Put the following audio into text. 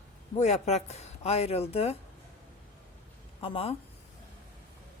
Bu yaprak ayrıldı ama.